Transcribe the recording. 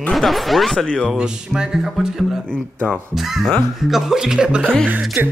Muita força ali, ó. Ixi, mas acabou de quebrar. Então. Hã? Acabou de quebrar. Quê?